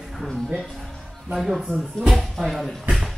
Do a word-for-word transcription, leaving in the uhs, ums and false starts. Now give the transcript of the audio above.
組んで、投げをつんですけども耐えられる。